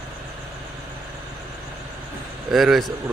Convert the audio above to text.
வேர்வை.